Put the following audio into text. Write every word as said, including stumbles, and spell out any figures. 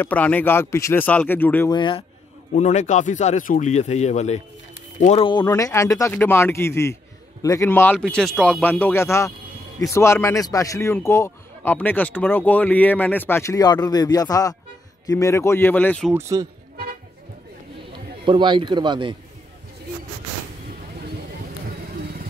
पुराने गाहक पिछले साल के जुड़े हुए हैं, उन्होंने काफ़ी सारे सूट लिए थे ये वाले, और उन्होंने एंड तक डिमांड की थी, लेकिन माल पीछे स्टॉक बंद हो गया था। इस बार मैंने स्पेशली उनको, अपने कस्टमरों को लिए मैंने स्पेशली ऑर्डर दे दिया था कि मेरे को ये वाले सूट्स प्रोवाइड करवा दें।